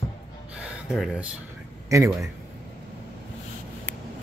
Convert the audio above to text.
There it is. Anyway.